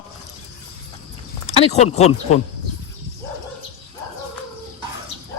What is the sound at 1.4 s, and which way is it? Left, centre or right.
Speech, centre.